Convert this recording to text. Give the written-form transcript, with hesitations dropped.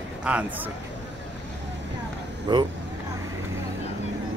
Anzi, boh.